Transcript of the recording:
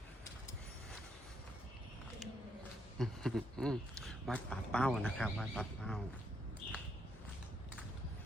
วัดป่าเป้านะครับ วัดป่าเป้า